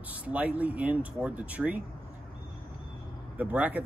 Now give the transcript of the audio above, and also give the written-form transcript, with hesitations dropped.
Slightly in toward the tree. The bracket